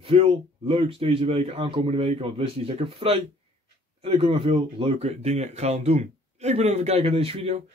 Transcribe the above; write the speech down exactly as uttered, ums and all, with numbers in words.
Veel leuks deze week, aankomende weken, want Wesley is lekker vrij. En dan kunnen we veel leuke dingen gaan doen. Ik ben even kijken naar deze video.